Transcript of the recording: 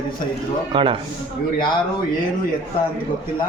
ದಿವಸ ಇದ್ರು. ಅಣ್ಣ. ಇವ್ರು ಯಾರು ಏನು ಎತ್ತ ಅಂತ ಗೊತ್ತಿಲ್ಲ.